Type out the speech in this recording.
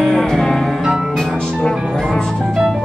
Like stone crab stew.